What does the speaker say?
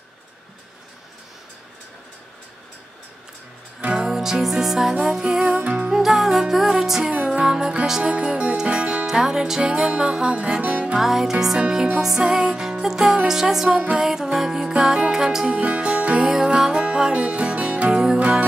Oh Jesus, I love you, and I love Buddha too, Rama, Krishna, Gurudev, Tao Te Ching and Muhammad. Why do some people say that there is just one way to love you, God, and come to you? We are all a part of you. You are.